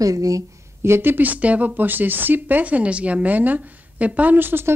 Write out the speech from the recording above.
Παιδί, γιατί πιστεύω πως εσύ πέθαινες για μένα επάνω στο σταυρό.